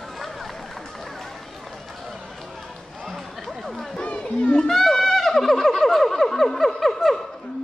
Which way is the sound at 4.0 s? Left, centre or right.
Left.